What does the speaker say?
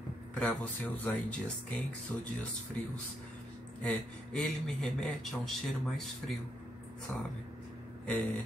Para você usar em dias quentes ou dias frios. Ele me remete a um cheiro mais frio, sabe?